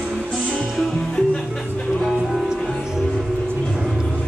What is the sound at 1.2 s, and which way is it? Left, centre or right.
Music, centre.